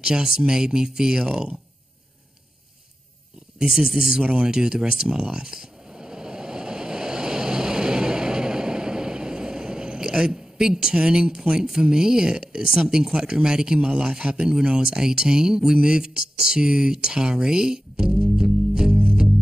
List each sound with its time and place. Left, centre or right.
0.0 s speech: right
3.5 s speech: centre
4.2 s speech: right
4.5 s speech: right
5.1 s a sound: right
11.9 s speech: right
18.4 s music: right